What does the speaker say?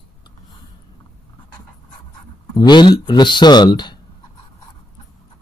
Will result.